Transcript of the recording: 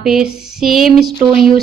पे same stone use.